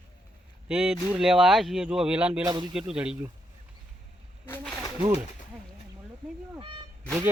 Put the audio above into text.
તે દૂર લેવા આવ્યા છીએ. જો વેલા ને બેલા બધું કેટલું ચડી ગયું દૂર. જોજે.